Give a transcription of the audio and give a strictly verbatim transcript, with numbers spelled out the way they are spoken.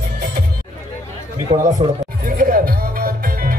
मी कोणाला सोडत नाही. चिंचकर.